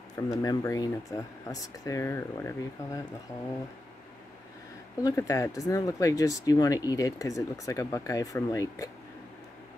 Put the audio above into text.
From the membrane of the husk there, or whatever you call that, the hull. But look at that. Doesn't that look like just you want to eat it because it looks like a buckeye from like